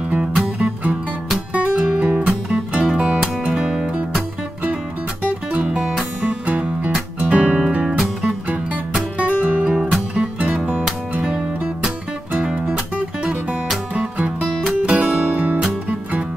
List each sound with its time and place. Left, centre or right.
0.6 s music: right
5.2 s music: right
5.7 s music: centre
6.4 s music: right
9.2 s music: right
13.9 s music: right
14.4 s music: centre
14.9 s music: right